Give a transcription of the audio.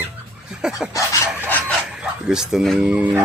Gusto ng